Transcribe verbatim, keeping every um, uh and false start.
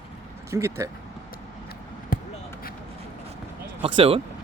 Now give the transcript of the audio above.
김기태, 박세훈.